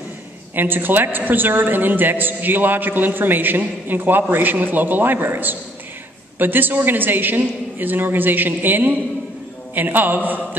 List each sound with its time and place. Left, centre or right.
0.6 s a man's voice: right